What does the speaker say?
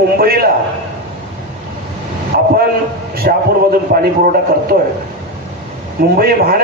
मुंबईला आपण शहापूरमधून पाणी पुरवठा करतोय. मुंबई.